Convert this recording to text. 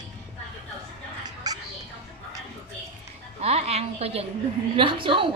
Đó, ăn coi chừng rớt xuống.